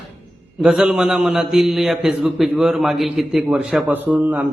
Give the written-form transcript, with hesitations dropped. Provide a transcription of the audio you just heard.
गझल मना मनातील या फेसबुक पेजवर मागील कित्येक वर्षापासून.